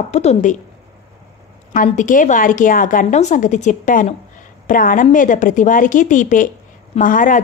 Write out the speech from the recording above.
తప్పుతుంది. అందుకే వారికి ఆ గండం సంగతి చెప్పాను. ప్రాణం మీద ప్రతివారికి తీపే. మహారాజు.